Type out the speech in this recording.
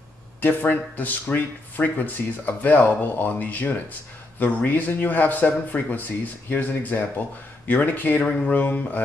Different discrete frequencies available on these units. The reason you have 7 frequencies, here's an example. You're in a catering room.